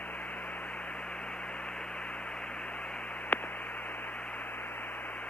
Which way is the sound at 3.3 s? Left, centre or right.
Left.